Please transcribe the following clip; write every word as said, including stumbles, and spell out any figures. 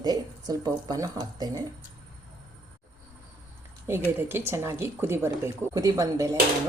ಸ್ವಲ್ಪ ಉಪ್ಪನ್ನು ಹಾಕ್ತೇನೆ. ಈಗ ಇದಕ್ಕೆ ಚೆನ್ನಾಗಿ ಕುದಿ ಬರಬೇಕು. ಕುದಿ ಬಂದ ಮೇಲೆ ನಾನು.